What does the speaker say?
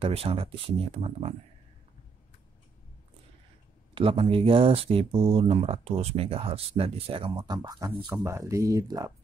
Kita bisa lihat di sini ya teman-teman. 8 GB 1600 MHz. Dan saya akan mau tambahkan kembali.